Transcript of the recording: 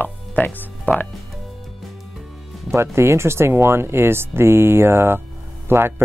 Thanks. Bye. But the interesting one is the BlackBerry.